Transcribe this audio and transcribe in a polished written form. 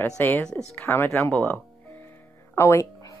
To say is comment down below. Oh wait.